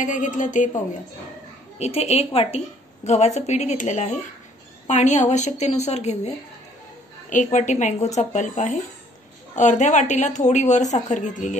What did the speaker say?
काय घेतलं ते पाहूया. इथे एक वाटी गव्हाचं पीठ घेतलेलं आहे. पाणी आवश्यकतेनुसार घेऊया. एक वाटी मँगोचा पल्प आहे. अर्ध्या वाटीला थोडी वर साखर घेतलेली.